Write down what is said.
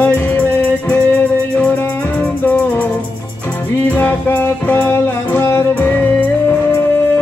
Ahí me quedé llorando y la carta la guardé.